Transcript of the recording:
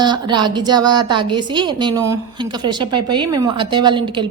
రాగి జావా తాగేసి నేను ఇంకా ఫ్రెష్ అప్ అయిపోయి మేము అత్తయ్య వాళ్ళ ఇంటికి.